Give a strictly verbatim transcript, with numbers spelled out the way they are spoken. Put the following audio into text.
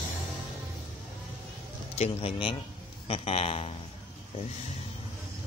Chân hơi ngắn.